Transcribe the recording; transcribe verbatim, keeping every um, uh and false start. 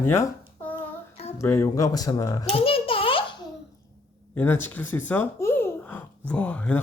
아니야? 어. 왜 용감하잖아. 얘는데? 예나 지킬 수 있어? 응. 우와, 예나.